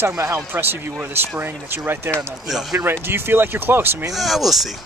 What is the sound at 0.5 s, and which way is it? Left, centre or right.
Speech, right.